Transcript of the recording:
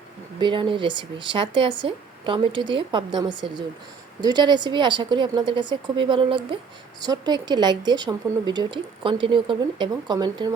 বিরিয়ানির রেসিপি, সাথে আছে টমেটো দিয়ে পাবদা মাছের ঝোল। দুইটা রেসিপি আশা করি আপনাদের কাছে খুবই ভালো লাগবে। ছোট্ট একটি লাইক দিয়ে সম্পূর্ণ ভিডিওটি কন্টিনিউ করবেন এবং কমেন্টের।